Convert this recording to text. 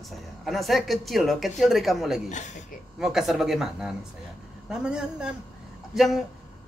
Saya. Anak saya kecil loh, kecil dari kamu lagi. Oke. Mau kasar bagaimana anak saya? Namanya anak yang.